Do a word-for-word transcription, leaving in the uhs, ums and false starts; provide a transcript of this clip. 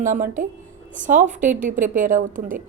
Soft idli prepare అవుతుంది.